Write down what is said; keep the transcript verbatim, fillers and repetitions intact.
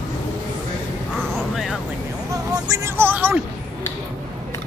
Oh man, leave me alone, leave me alone!